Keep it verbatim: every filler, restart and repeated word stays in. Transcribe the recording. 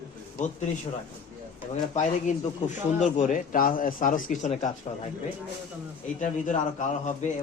বত্রিশশো টাকা। এবং এটা বাইরে কিন্তু খুব সুন্দর করে সারস কিচনের কাজ করা থাকবে। এইটার ভিতরে আরো কালার হবে।